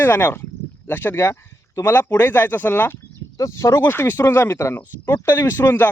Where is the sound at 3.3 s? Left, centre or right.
Left.